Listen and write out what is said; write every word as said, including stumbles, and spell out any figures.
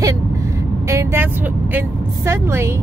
And, and that's what, and suddenly